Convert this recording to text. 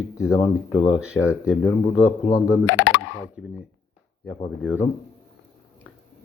Bittiği zaman bitti olarak işaretleyebiliyorum. Burada da kullandığım ürünlerin takibini yapabiliyorum.